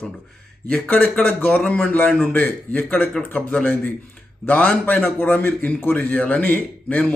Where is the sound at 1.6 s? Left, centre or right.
Left.